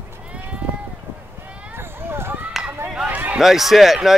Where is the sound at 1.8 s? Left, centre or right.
Right.